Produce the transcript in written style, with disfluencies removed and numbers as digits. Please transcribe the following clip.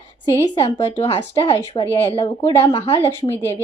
ಸಿರಿ ಸಂಪತ್ತು, ಅಷ್ಟ ಐಶ್ವರ್ಯ ಎಲ್ಲವೂ ಕೂಡ ಮಹಾಲಕ್ಷ್ಮೀ ದೇವಿಯ.